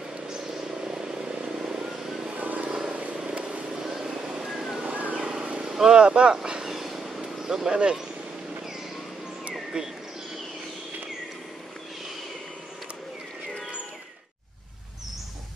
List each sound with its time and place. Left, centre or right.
0.3 s vehicle: centre
2.3 s vehicle: right
2.7 s vehicle: right
3.7 s vehicle: centre
4.0 s vehicle: right
4.5 s a sound: centre
5.1 s vehicle: right
5.6 s speech: centre
6.7 s cat: centre
7.2 s a sound: centre
9.8 s speech: right